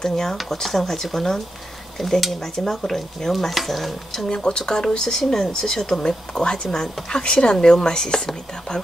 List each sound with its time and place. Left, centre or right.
0.0 s speech: centre
4.3 s speech: centre